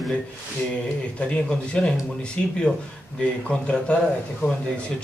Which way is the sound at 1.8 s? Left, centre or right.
Centre.